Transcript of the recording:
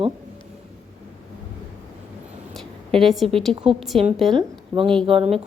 রেসিপিটি খুব সিম্পল এবং এই গরমে।